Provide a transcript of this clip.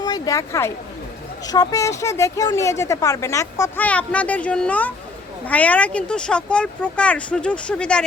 দেখাই, শপে এসে দেখেও নিয়ে যেতে পারবেন। এক কথায় আপনাদের জন্য ভাইয়ারা কিন্তু সকল প্রকার সুযোগ সুবিধা।